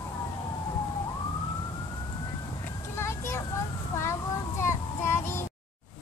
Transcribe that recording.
Can I get one flower, Daddy?